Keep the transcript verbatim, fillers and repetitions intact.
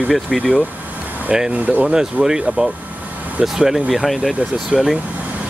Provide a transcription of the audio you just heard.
Previous video, and the owner is worried about the swelling behind that. There's a swelling.